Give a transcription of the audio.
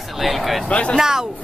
Lelijk uit. Nou.